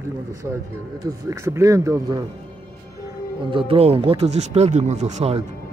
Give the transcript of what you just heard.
On the side here. It is explained on the drawing. What is this building on the side?